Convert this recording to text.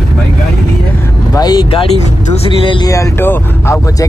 भाई गाड़ी ली है भाई, गाड़ी दूसरी ले ली है अल्टो, आपको चेक।